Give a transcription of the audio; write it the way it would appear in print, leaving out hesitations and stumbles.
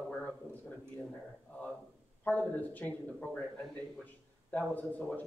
Aware of that was gonna be in there. Part of it is changing the program end date, which that wasn't so much.